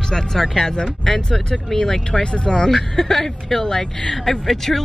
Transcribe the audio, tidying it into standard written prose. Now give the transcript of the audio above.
That's sarcasm. And so it took me like twice as long. I feel like I truly